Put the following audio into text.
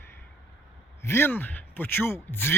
Він почув дзвін.